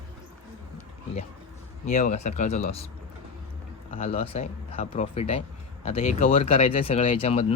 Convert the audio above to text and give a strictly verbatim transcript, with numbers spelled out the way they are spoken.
या या बघा सकाळचा लॉस. हा लॉस आहे, हा प्रॉफिट आहे. आता हे कवर करायचं आहे सगळं याच्यामधनं.